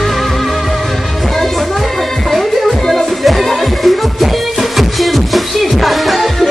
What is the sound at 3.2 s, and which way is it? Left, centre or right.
Music, centre.